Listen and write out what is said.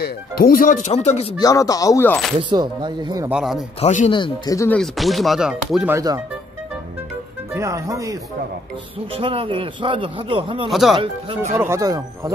동생한테 잘못한 게 있어 미안하다 아우야. 됐어. 나 이제 형이랑 말 안 해. 다시는 대전역에서 보지 마자. 보지 말자. 그냥 형이 속 시원하게 술 한잔 사줘 하면은 가자. 술 사러 가자 형. 가자.